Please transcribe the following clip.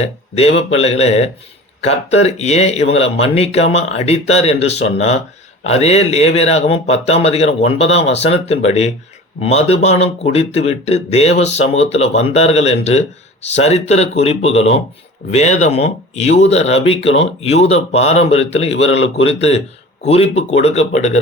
தேவ பிள்ளைகளே, கர்த்தர் ஏன் இவங்களை மன்னிக்காம அடித்தார் என்று சொன்னா, அதே லேவியராகமம் 10ஆம் அதிகாரம் 9ஆம் வசனத்தின்படி மதுபானம் குடித்துவிட்டு தேவ சமூகத்தில் வந்தார்கள் என்று சரித்திர குறிப்புகளும் வேதமும் யூத ரபிக்களும் யூத பாரம்பரியத்திலும் இவர்களை குறித்து குறிப்பு கொடுக்கப்படுகிறது.